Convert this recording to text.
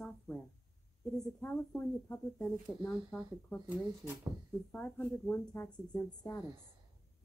Software. It is a California public benefit nonprofit corporation with 501 tax-exempt status.